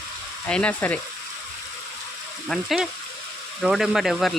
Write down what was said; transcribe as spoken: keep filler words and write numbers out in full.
అయినా సరే అంటే రోడ్ వెంబడి ఎవ్వరు.